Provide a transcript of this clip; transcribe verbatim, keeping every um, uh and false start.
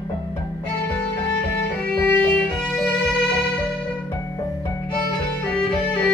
(no speech)